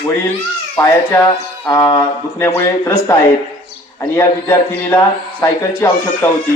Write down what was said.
वडील पायाच्या दुखण्यामुळे त्रस्त आहेत आणि या विद्यार्थिनीला सायकलची आवश्यकता होती.